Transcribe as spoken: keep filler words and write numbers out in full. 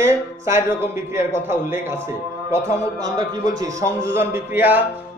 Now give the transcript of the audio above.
চার রকম বিক্রিয়ার কথা উল্লেখ আছে। প্রথম আমরা কি বলছি? সংযোজন বিক্রিয়া।